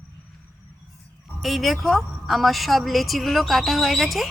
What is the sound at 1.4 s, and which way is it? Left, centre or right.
A woman's voice, centre.